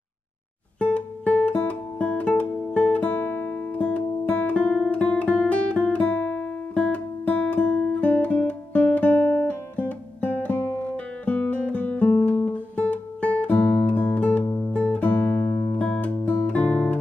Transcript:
(no speech)